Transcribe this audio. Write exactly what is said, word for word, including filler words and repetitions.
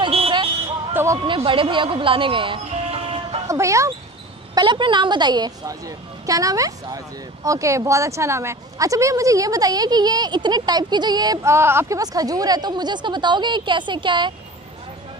खजूर है, तो वो अपने बड़े भैया को बुलाने गए हैं। तो भैया पहले अपना नाम बताइए। क्या नाम है? साजिब। ओके, बहुत अच्छा नाम है। अच्छा भैया मुझे ये बताइए कि ये इतने टाइप की जो ये आ, आपके पास खजूर है, तो मुझे इसका बताओगे ये कैसे क्या है?